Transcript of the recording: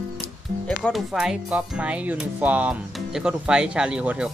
Echo 25 Golf Mike Uniform Echo 25 Charlie Hotel.